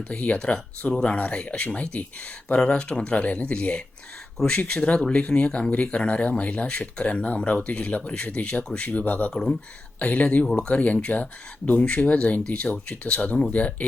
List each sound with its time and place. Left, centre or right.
0.1 s speech: left
4.4 s speech: centre
4.7 s speech: centre
9.3 s speech: centre
10.0 s speech: left
13.5 s speech: left